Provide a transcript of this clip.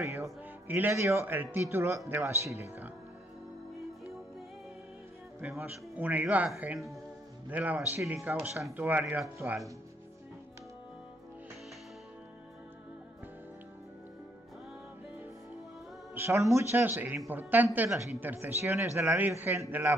Y le dio el título de basílica. Vemos una imagen de la basílica o santuario actual. Son muchas e importantes las intercesiones de la Virgen de la